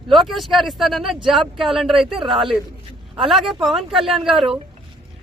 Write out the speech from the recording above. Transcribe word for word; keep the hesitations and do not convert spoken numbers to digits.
లోకేష్ గారు ఇస్తానన్న job calendar అయితే రాలేదు. అలాగే పవన్ కళ్యాణ్ గారు.